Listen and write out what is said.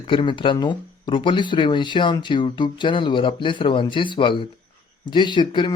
शेतकरी मित्रांनो, रुपाली सूर्यवंशी आमचे यूट्यूब चॅनलवर आपले सर्वांचे स्वागत. जे शेतकरी.